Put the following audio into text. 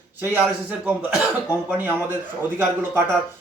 সেই আরএসএসের কোম্পানি আমাদের অধিকারগুলো কাটার।